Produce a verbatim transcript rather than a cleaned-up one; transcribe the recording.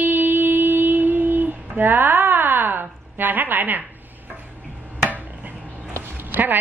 Đó. Rồi hát lại nè. Hát lại.